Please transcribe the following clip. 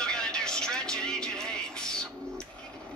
Gotta do Stretch and Agent Haines.